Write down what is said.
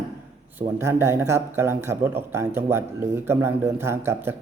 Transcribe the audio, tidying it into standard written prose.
ส่วนท่านใดนะครับกำลังขับรถออกต่างจังหวัด หรือกำลังเดินทางกลับจาก